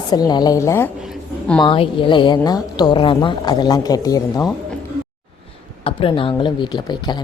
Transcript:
வாசல் நிலையில் மா இலையெல்லாம் தோரணமாக அதெல்லாம் கட்டியிருந்தோம். அப்புறம் நாங்களும் வீட்டில் போய் கிளம்பி.